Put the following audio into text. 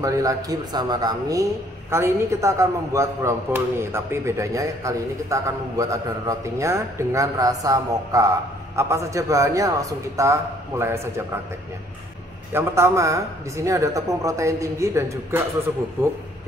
Kembali lagi bersama kami. Kali ini kita akan membuat brown bowl nih, tapi bedanya kali ini kita akan membuat adonan rotinya dengan rasa mocha. Apa saja bahannya, langsung kita mulai saja prakteknya. Yang pertama, di sini ada tepung protein tinggi dan juga susu bubuk.